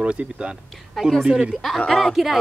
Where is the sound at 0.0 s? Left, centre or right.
Right.